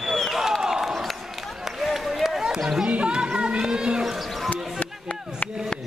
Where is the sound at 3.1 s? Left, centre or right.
Right.